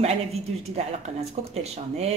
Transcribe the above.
معنا فيديو جديد على قناة كوكتيل شانيل.